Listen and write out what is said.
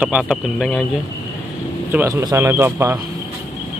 Atap-atap genteng aja. Coba sampai sana itu apa?